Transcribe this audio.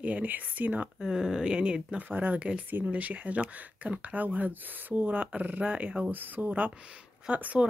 يعني حسينا يعني عندنا فراغ جالسين ولا شي حاجة، كنقراو هاد الصورة الرائعة والصورة فصوره.